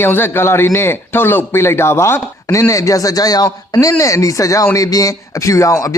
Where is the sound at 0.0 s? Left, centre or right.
Left.